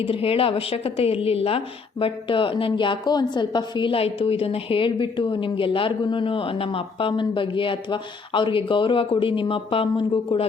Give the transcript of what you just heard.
ಇದ್ರ ಹೇಳೋ ಅವಶ್ಯಕತೆ ಇರಲಿಲ್ಲ. ಬಟ್ ನನಗೆ ಯಾಕೋ ಒಂದು ಸ್ವಲ್ಪ ಫೀಲ್ ಆಯಿತು ಇದನ್ನು ಹೇಳಿಬಿಟ್ಟು ನಿಮ್ಗೆಲ್ಲರಿಗೂ ನಮ್ಮ ಅಪ್ಪ ಅಮ್ಮನ ಬಗ್ಗೆ ಅಥವಾ ಅವ್ರಿಗೆ ಗೌರವ ಕೊಡಿ, ನಿಮ್ಮ ಅಪ್ಪ ಅಮ್ಮನಿಗೂ ಕೂಡ.